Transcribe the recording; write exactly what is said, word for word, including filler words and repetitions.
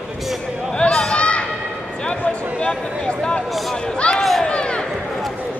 Siamo sul bianco.